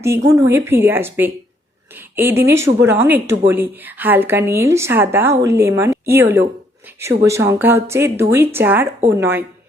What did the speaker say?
দ্বিগুণ হয়ে ফিরে আসবে। এই দিনের শুভ রং একটু বলি, হালকা নীল, সাদা ও লেমন ইয়েলো। শুভ সংখ্যা হচ্ছে 2, 4 ও 9।